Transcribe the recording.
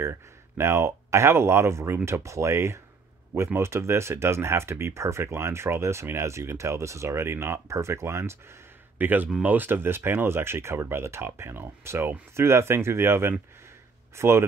Now, I have a lot of room to play with most of this. It doesn't have to be perfect lines for all this. I mean, as you can tell, this is already not perfect lines because most of this panel is actually covered by the top panel. So threw that thing through the oven, floated.